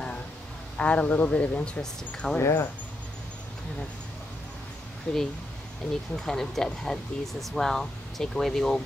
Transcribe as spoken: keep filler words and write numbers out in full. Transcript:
Uh, add a little bit of interest and color. Yeah. Kind of pretty. And you can kind of deadhead these as well. Take away the old.